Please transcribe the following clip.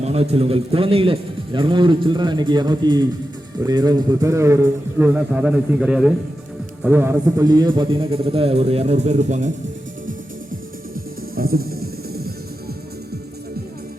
மாணவ செல்வங்கள், குழந்தைங்களே 200 சில்ட்ரன் இன்னைக்கு 200 ஒரு 20-30 பேர் ஒரு ஸ்கூல்னா சாதாரண விஷயம் கிடையாது. அதுவும் அரசு பள்ளியே பார்த்தீங்கன்னா கிட்டத்தட்ட ஒரு 200 பேர் இருப்பாங்க. அரசு.